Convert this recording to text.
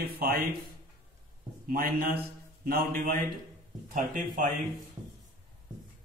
5 minus, now divide 35.